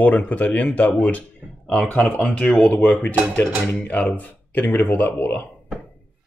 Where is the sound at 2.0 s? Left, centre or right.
Centre; by 5.4 s left.